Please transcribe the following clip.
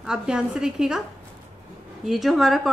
आप ध्यान से देखिएगा, ये जो हमारा